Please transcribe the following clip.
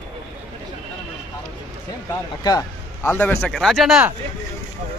ಅಕ್ಕ, all the best ಅಕ್ಕ. ರಾಜಣ್ಣ.